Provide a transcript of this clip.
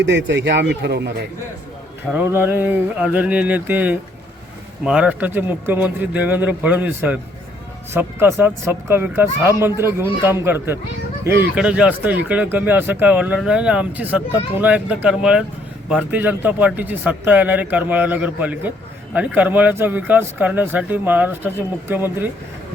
द्यायचं आहे हे आम्ही ठरवणार आहे. ठरवणारे आदरणीय नेते, महाराष्ट्राचे मुख्यमंत्री देवेंद्र फडणवीस साहेब सबका साथ सबका विकास हा मंत्र घेऊन काम करतात. हे इकडे जास्त इकडे कमी असं काय होणार नाही आणि आमची सत्ता पुन्हा एकदा करमाळ्यात भारतीय जनता पार्टीची सत्ता येणार आहे करमाळा नगरपालिकेत आणि करमाळ्याचा विकास करण्यासाठी महाराष्ट्राचे मुख्यमंत्री.